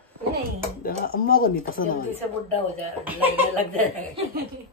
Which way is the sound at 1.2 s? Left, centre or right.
Left.